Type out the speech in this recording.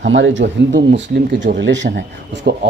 हमारे जो हिंदू मुस्लिम के जो रिलेशन है उसको।